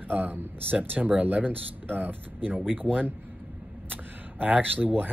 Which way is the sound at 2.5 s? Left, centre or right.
Right.